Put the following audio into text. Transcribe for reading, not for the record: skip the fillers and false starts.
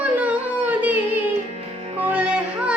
নদী কোলে।